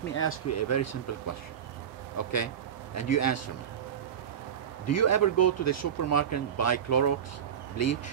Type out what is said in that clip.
Me ask you a very simple question, okay? And you answer me. Do you ever go to the supermarket and buy Clorox bleach?